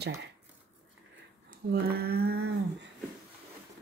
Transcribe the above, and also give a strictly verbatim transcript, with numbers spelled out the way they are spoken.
Char. Wow.